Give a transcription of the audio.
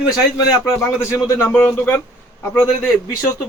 Size মানে আপনারা বাংলাদেশের মধ্যে নাম্বার ওয়ান দোকান, আপনাদের বিশ্বস্ত।